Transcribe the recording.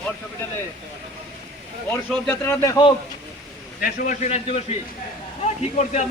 ওর ছবিটা দে। ওর সব যাত্রাটা দেখো দেশবাসী, রাজ্যবাসী কি করছে।